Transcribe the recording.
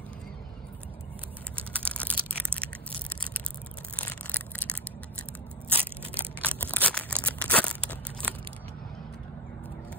(no speech)